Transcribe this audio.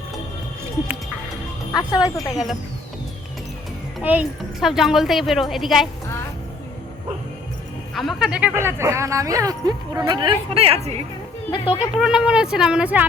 আর সবাই কোথায় গেল? এই সব জঙ্গল থেকে বেরো, এদিকে আয়। আমাকে দেখে ফেলেছে, কারণ আমি পুরোনো ড্রেস পরেই আছি। না, তোকে পুরোনো মনে হচ্ছে না, মনে হচ্ছে।